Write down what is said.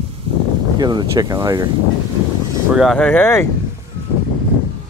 Get them the chicken later. We got, hey, hey.